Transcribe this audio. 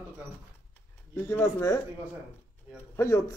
いきますね。すいません。はい、4つ。